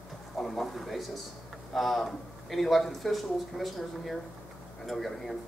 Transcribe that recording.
On a monthly basis. Any elected officials, commissioners in here? I know we got a handful.